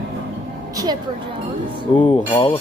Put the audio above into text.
Chipper Jones. Ooh, Hall of